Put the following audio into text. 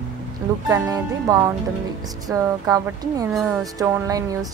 Look అనేది బాగుంటుంది. So కాబట్టి నేను stone line use.